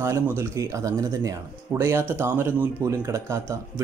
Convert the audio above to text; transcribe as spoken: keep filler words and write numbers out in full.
കാലം മുതൽക്കേ അതങ്ങനെ തന്നെയാണ്. ഉടയാത്ത താമരനൂൽ പോലും കിടക്കാത്ത.